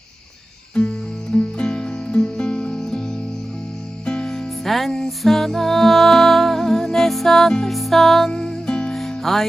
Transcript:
Sen sana ne sanırsan.